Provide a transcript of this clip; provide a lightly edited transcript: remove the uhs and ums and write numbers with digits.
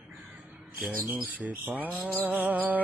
কেন সে।